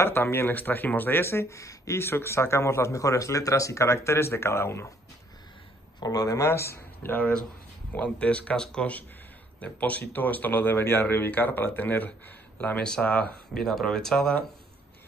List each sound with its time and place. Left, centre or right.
0.0 s speech: left
6.0 s speech: left
6.4 s speech: left
7.9 s speech: left
13.6 s speech: centre